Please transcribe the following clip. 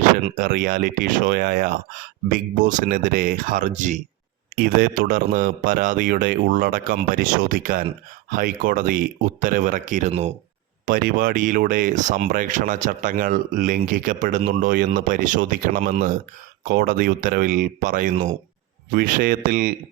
Reality ഷോയായ big ബോസിനെതിരെ ഹർജി. ഇതേ തുടർന്ന് പരാതിയുടെ ഉള്ളടക്കം പരിശോധിക്കാൻ ഹൈക്കോടതി ഉത്തരവിറക്കിയിരുന്നു. പരിപാടിയിലൂടെ സംപ്രേക്ഷണ ചട്ടങ്ങൾ ലംഘിക്കപ്പെടുന്നുണ്ടോയെന്ന് പരിശോധിക്കണമെന്ന് കോടതി ഉത്തരവിൽ പറയുന്നു. വിഷയത്തിൽ.